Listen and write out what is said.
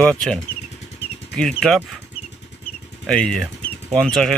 পাচ্ছেন কিরটাপ, এই যে 50।